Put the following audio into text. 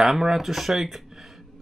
Camera to shake.